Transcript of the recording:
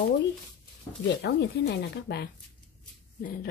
Dẻo như thế này nè các bạn.